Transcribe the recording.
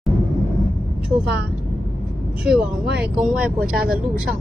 出发，去往外公外婆家的路上。